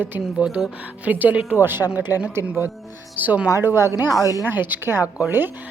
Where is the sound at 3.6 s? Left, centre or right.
Right.